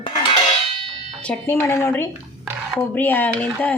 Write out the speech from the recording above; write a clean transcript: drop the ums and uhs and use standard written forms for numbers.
ಚಟ್ನಿ ಮಾಡೇನಿ ನೋಡ್ರಿ, ಕೊಬ್ಬರಿ ಅಲ್ಲಿಂದ.